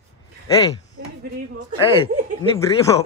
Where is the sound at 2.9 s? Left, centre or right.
Centre.